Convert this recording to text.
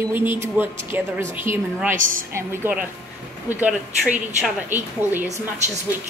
We need to work together as a human race, and we gotta treat each other equally as much as we